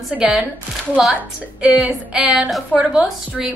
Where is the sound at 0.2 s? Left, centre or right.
Centre.